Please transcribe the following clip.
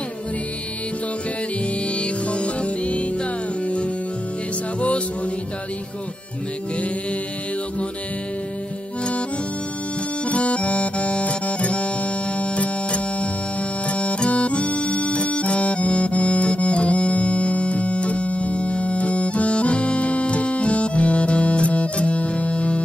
Un grito que dijo mamita, esa voz bonita dijo, me quedo con él.